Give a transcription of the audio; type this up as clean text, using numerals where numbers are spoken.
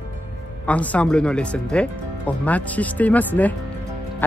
アンサンブルのレッスンでお待ちしていますね。